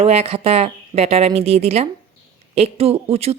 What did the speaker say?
আরও এক হাতা ব্যাটার আমি দিয়ে দিলাম। একটু উঁচু।